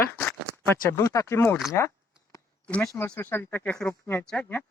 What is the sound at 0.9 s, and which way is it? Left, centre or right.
Speech, left.